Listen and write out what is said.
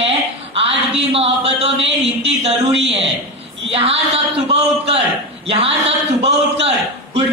है। आज भी मोहब्बतों में हिंदी जरूरी है। यहाँ सब सुबह उठकर गुड।